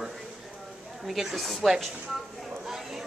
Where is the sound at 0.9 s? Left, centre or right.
Centre.